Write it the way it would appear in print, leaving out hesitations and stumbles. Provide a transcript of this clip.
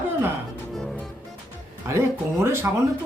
না। আরে কোমরে সামান্য একটু।